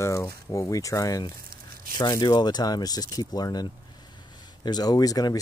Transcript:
So what we try and do all the time is just keep learning. There's always going to be